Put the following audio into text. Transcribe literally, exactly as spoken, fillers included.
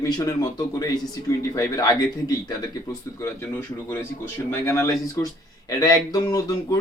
মিশনের মতো করে এইচএসসি টোয়েন্টি ফাইভের আগে থেকেই তাদেরকে প্রস্তুত করার জন্য শুরু করেছি question bank analysis course. এটা একদম নতুন কোর্স।